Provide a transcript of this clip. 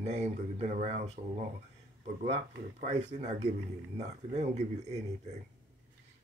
Name because it's been around so long. But Glock, for the price, they're not giving you nothing. They don't give you anything.